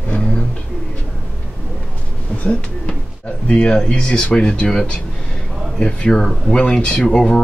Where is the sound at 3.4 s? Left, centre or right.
Left.